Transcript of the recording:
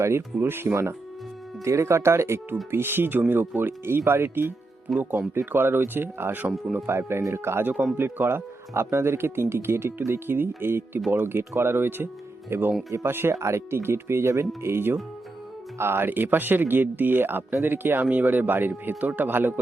বাড়ির পুরো সীমানা। 1.5 কাটার একটু বেশি জমির ওপর এই বাড়িটি পুরো কমপ্লিট করা রয়েছে আর সম্পূর্ণ পাইপলাইনের কাজও কমপ্লিট করা। আপনাদেরকে তিনটি গেট একটু দেখিয়ে দিই। এই একটি বড় গেট করা রয়েছে এবং এপাশে আরেকটি গেট পেয়ে যাবেন, এই যে। আর এপাশের গেট দিয়ে আপনাদেরকে আমি এবারে বাড়ির ভেতরটা ভালো করে।